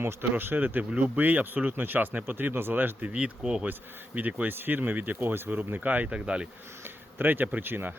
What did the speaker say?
Можете розширити в будь-який абсолютно час. Не потрібно залежати від когось, від якоїсь фірми, від якогось виробника і так далі. Третя причина.